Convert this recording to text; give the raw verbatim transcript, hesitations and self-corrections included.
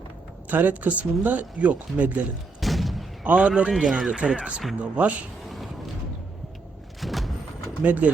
Taret kısmında yok medlerin. Ağırların genelde taret kısmında var. Medlerin.